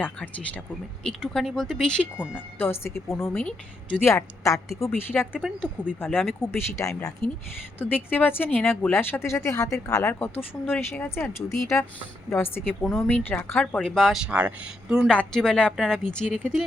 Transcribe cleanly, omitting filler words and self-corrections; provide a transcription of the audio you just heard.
রাখার চেষ্টা করবেন। একটুখানি বলতে বেশিক্ষণ না, 10 থেকে 15 মিনিট। যদি আর তার থেকেও বেশি রাখতে পারেন তো খুবই ভালো। আমি খুব বেশি টাইম রাখিনি। তো দেখতে পাচ্ছেন হেনা গোলার সাথে সাথে হাতের কালার কত সুন্দর এসে গেছে। আর যদি এটা 10 থেকে 15 মিনিট রাখার পরে বা ধরুন রাত্রিবেলা আপনারা ভিজিয়ে রেখে দিলেন।